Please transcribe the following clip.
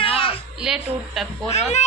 Late उठतात पोरं.